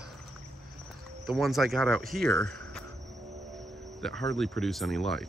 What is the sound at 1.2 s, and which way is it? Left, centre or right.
Speech, centre.